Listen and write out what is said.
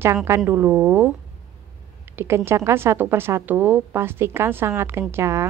Kencangkan dulu, dikencangkan satu persatu, pastikan sangat kencang.